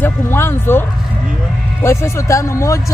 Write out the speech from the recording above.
Kumwanzo. Ndio. Waefeso 5:1.